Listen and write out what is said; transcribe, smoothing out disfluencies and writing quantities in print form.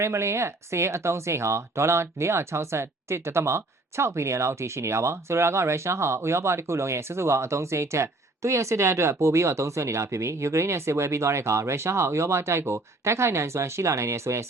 ရမ်လင်ရဲ့စစ်ရေးအသုံးစရိတ်ဟာဒေါ်လာ461.6ဘီလီယံလောက်အထိရှိနေတာပါ။ဆိုလိုတာကရုရှားဟာဥရောပတစ်ခုလုံးရဲ့စုစုပေါင်းအသုံးစရိတ်ထက်သူ့ရဲ့စစ်တပ်အတွက်ပိုပြီးတော့သုံးစွဲနေတာဖြစ်ပြီးယူကရိန်းနဲ့စစ်ပွဲပြီးသွားတဲ့အခါရုရှားဟာဥရောပတိုက်ကိုတိုက်ခိုက်နိုင်စွမ်းရှိလာနိုင်တယ်ဆိုတဲ့